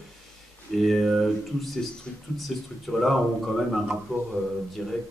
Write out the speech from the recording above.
Et toutes ces structures-là ont quand même un rapport direct.